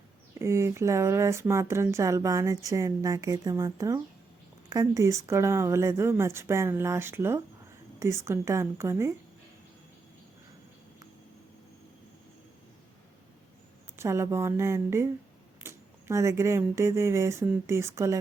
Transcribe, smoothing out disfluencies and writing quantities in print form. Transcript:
ఈ ఫ్లవర్ వేస్ మాత్రం చాలా బాగా నచ్చాయండి నాకైతే మాత్రం. కానీ తీసుకోవడం అవ్వలేదు, మర్చిపోయాను లాస్ట్లో తీసుకుంటా అనుకొని. చాలా బాగున్నాయండి. నా దగ్గర ఎంటీది వేసింది తీసుకోలేక.